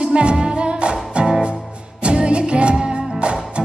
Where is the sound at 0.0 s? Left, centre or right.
Right.